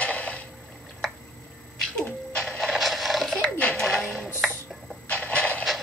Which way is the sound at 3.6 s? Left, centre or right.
Left.